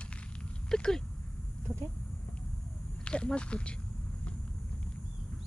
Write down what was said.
びっくり。どて？じゃあ、まずこっち。